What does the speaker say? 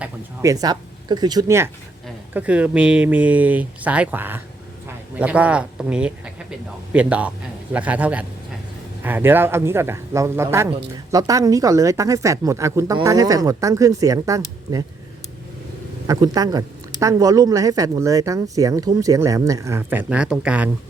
แต่คนชอบ เปลี่ยน sub ก็คือชุดเนี้ย เออ ก็คือมีซ้ายขวา ใช่เหมือน แล้วก็ กันหมดเลย ตรงนี้ แต่แค่เปลี่ยนดอก เปลี่ยนดอก เออ ราคาเท่ากัน ใช่ เดี๋ยวเราเอางี้ก่อนนะเราตั้ง ตัวนี้ เราตั้งนี้ก่อนเลยตั้งให้แฟดหมดอ่ะคุณต้องตั้งให้แฟดหมดตั้งเครื่องเสียงตั้งเนี่ยอ่ะคุณตั้งก่อนตั้ง volume อะไรให้แฟดหมดเลยทั้งเสียงทุ้มเสียงแหลมเนี่ยแฟดนะตรงกลาง